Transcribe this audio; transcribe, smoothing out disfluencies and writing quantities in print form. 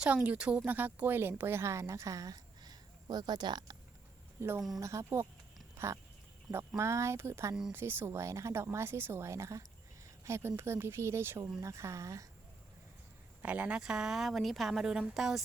ช่อง YouTube นะคะกล้วยเหรียญโปรยทานนะคะ กล้วยก็จะ ลงนะคะ พวกผักดอกไม้พืชพันธุ์สวยๆนะคะ ดอกไม้สวยๆนะคะ ให้เพื่อนๆพี่ๆได้ชมนะคะ ไปแล้วนะคะ วันนี้พามาดูน้ำเต้า